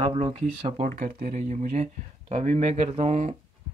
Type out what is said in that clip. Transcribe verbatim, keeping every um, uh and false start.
आप लोग ही सपोर्ट करते रहिए मुझे। तो अभी मैं करता हूँ।